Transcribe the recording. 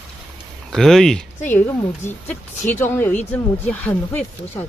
可以。这有一个母鸡，这其中有一只母鸡很会孵小。